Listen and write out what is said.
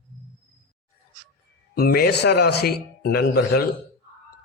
மேசராசி நண்பர்கள்.